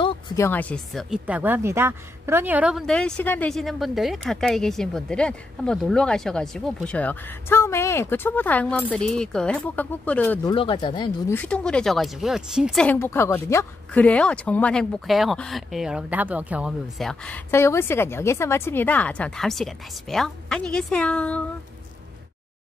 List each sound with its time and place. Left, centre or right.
0.0 s speech: centre
10.5 s speech: left
11.3 s speech: centre